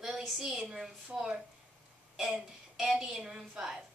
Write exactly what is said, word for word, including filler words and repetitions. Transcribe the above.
Lily C. in room four, and Andy in room five.